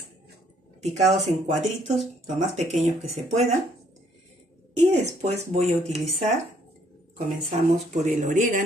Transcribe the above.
picados en cuadritos, lo más pequeños que se pueda. Y después voy a utilizar, comenzamos por el orégano.